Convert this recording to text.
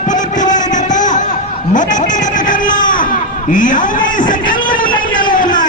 వారి జత మొదటి జత కన్నా 50 సెకండ్లు ముందంజలో ఉన్నాయి.